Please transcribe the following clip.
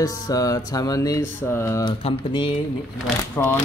This Taiwanese company restaurant.